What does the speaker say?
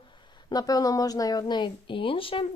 Напевно, можна і одне, і інше.